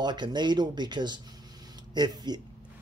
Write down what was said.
Like a needle, because if you,